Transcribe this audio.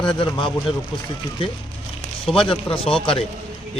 হাজার মা বোনের উপস্থিতিতে শোভাযাত্রা সহকারে।